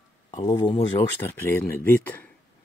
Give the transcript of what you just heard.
Ali ovo može oštar predmet bit.